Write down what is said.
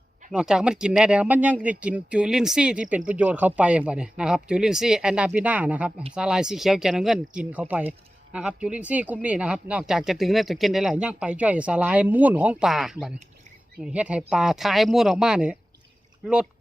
นอกจากมันกินแหนแดงมันยังได้กินจุลินทรีย์ที่เป็นประโยชน์เข้าไปบัดนี้นะครับ จุลินทรีย์แอนนาบินานะครับสาหร่ายสีเขียวแกนน้ำเงินกินเข้าไปนะครับ จุลินทรีย์กลุ่มนี้นะครับ นอกจากจะตึงไนโตรเจนได้แล้วยังไปย่อยสลายมูลของปลาบัดนี้เฮ็ดให้ปลาถ่ายมูลออกมาเนี่ย ลด